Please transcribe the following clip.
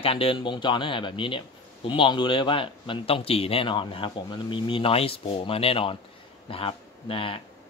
การเดินวงจรอะไรแบบนี้เนี่ย ผมมองดูเลยว่ามันต้องจี่แน่นอนนะครับผมมันมี noise โผล่มาแน่นอน นะครับนะฮะ